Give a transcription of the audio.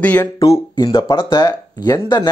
Indian 2 இந்த படத்தை எந்த